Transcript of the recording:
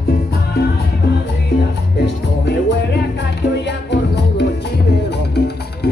Ay, madrina, esto me huele a cacho y a cornudo chiverón.